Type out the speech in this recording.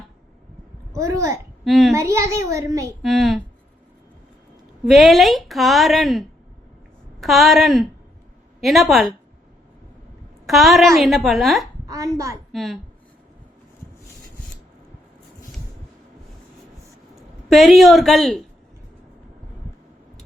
ஒருவர். மரியாதை ஒருமை. வேலைக்காரன். காரன் என்ன பால்? காரன் என்ன பால்? ஆ? ஆண்பால். ம். பெரியோர்கள்.